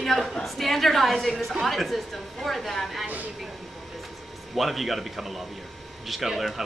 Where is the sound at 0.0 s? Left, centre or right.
Centre.